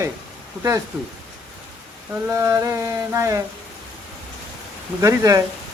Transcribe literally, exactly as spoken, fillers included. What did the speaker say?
कुठे आहेस तू? म्हणलं, अरे नाही आहे, मी घरीच आहे.